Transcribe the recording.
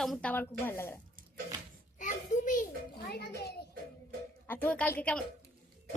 কামড়টা আমার খুব ভালো লাগে না। একদমই ভয় লাগে। আর তোকে কালকে কেমন?